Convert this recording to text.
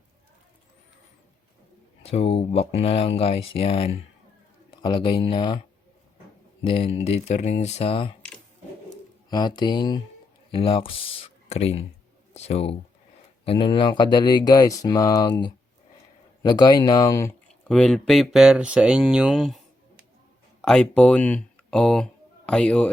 So, back na lang guys. Yan. Nakalagay na. Then, dito rin sa ating lock screen. So, ganun lang kadali guys maglagay ng wallpaper sa inyong iPhone o iOS.